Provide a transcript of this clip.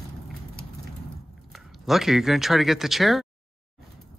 Lucky, you're going to try to get the chair?